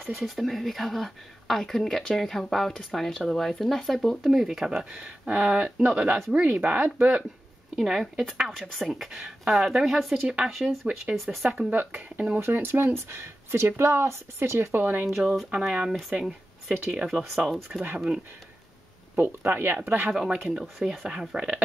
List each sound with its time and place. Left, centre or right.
0.0 s a woman's voice: centre; by 7.2 s right
7.7 s a woman's voice: centre
10.9 s speech: centre
12.4 s speech: right
14.8 s speech: right
15.0 s a woman's voice: centre
19.1 s speech: right
20.1 s speech: centre